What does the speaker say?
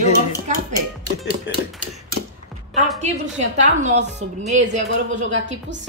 Eu amo esse café. Aqui, bruxinha, tá a nossa sobremesa e agora eu vou jogar aqui por cima.